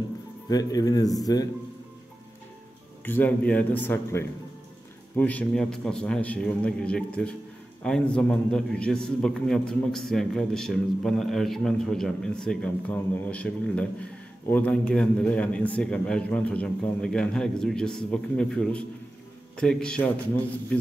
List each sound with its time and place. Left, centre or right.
0.5 s a man's voice: centre
3.1 s a man's voice: centre